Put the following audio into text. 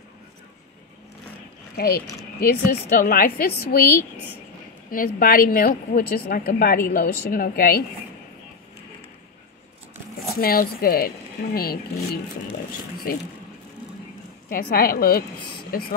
Okay, this is the Life is Sweet. And it's body milk, which is like a body lotion, okay? It smells good. My hand can use some lotion, see? That's how it looks. It's